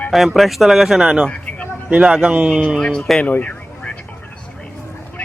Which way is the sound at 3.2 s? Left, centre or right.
Left.